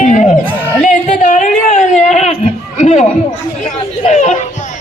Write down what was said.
એટલે એ તો દારૂડિયો લે. લો.